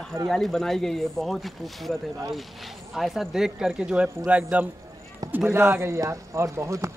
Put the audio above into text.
हरियाली बनाई गई है, बहुत ही खूबसूरत है भाई। ऐसा देख करके जो है पूरा एकदम मजा आ गई यार, और बहुत ही।